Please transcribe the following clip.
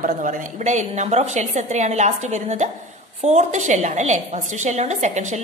എന്ന് പറയുന്നത്. ഇവിടെ number of shells എത്രയാണ് ലാസ്റ്റ് വരുന്നത്? ഫോർത്ത് ഷെല്ലാണ് അല്ലേ? First ഷെല്ലുണ്ട്, second ഷെല്ലുണ്ട്.